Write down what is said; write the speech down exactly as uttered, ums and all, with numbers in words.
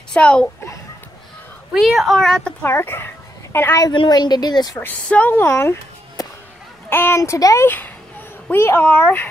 So, we are at the park, and I've been waiting to do this for so long. And today, we are.